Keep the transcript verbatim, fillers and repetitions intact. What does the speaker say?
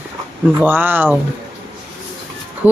Wow.